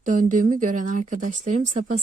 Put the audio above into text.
Döndüğümü gören arkadaşlarım.